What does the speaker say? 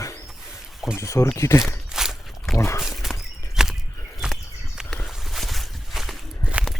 கொஞ்சம் சொருக்கிட்டு போகலாம்.